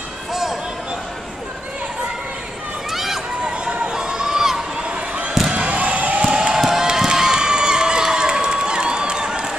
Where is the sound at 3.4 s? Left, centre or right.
Right.